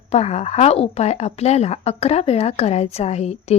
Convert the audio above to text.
पहा, हा उपाय आपल्याला 11 वेळा करायचा आहे. ते.